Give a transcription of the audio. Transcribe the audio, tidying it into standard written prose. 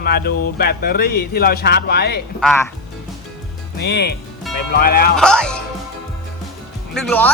มาดูแบตเตอรี่ที่เราชาร์จไว้ อ่ะ นี่เต็มร้อยแล้ว เฮ้ย100